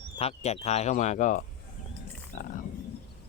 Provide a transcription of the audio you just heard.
ทักแจกทายเข้ามาก็